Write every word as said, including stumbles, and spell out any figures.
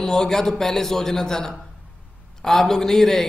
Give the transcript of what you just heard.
हो गया तो पहले सोचना था ना, आप लोग नहीं रहे।